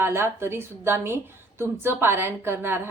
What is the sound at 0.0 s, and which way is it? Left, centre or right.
Speech, right.